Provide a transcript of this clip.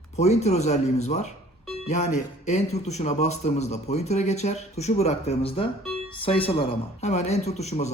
Pointer özelliğimiz var. Yani Enter tuşuna bastığımızda pointer'a geçer. Tuşu bıraktığımızda sayısal arama. Hemen Enter tuşumuza